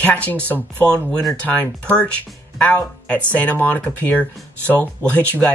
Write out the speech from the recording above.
Catching some fun wintertime perch out at Santa Monica Pier. So we'll hit you guys.